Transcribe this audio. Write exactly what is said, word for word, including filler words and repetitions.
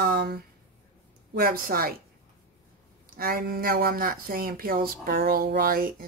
Um, website. I know I'm not saying Pillsbury right.